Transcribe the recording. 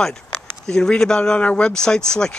You can read about it on our website,